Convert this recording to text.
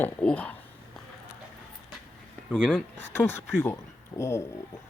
오. 여기는 스톤 스프리건. 오.